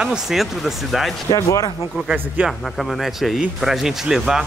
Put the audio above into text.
No centro da cidade. E agora vamos colocar isso aqui, ó, na caminhonete aí, pra gente levar.